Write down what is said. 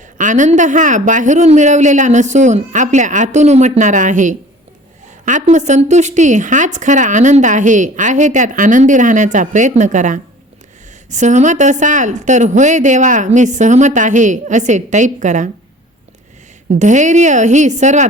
आनंद हा बाहेरून मिळवलेला नसून आपल्या आतून उमटणारा आहे. आत्मसंतुष्टी हाच खरा आनंद आहे. आहे त्यात आनंदी राहण्याचा प्रयत्न करा. सहमत असाल तर "होय देवा, मी सहमत आहे" असे टाईप करा. धैर्य ही सर्वात.